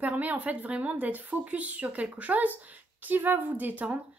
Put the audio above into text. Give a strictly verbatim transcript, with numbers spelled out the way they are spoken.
permet en fait vraiment d'être focus sur quelque chose qui va vous détendre.